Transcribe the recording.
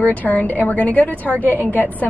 Returned, and we're gonna go to Target and get some